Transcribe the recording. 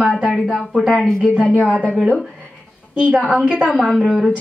ಮಾತಾಡಿದ ಪುಟಾಣಿಗೆ ಧನ್ಯವಾದಗಳು. ಈಗ ಅಂಕಿತಾ ಮ್ಯಾಮ್ರವರು.